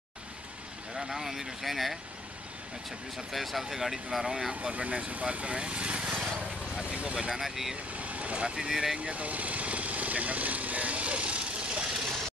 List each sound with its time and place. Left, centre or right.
0.9 s speech: centre
3.3 s speech: centre
4.7 s speech: right
6.1 s a sound: right
6.7 s vehicle: right
7.2 s speech: right
7.4 s speech: centre
7.9 s vehicle: right
8.5 s speech: right
9.1 s vehicle: right